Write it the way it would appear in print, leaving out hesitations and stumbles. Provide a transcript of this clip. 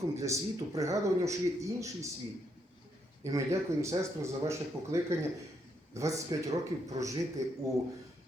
Для світу, пригадуванням, що є інший світ. І ми дякуємо, сестро, за ваше покликання 25 років прожити у